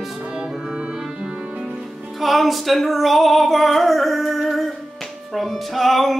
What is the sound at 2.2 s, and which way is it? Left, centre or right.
Music, centre.